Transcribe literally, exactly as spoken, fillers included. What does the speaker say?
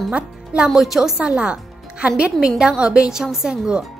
Mắt là một chỗ xa lạ, hắn biết mình đang ở bên trong xe ngựa.